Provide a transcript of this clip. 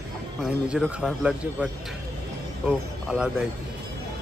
মানে নিজেরও খারাপ লাগছে, বাট ও আলাদাই।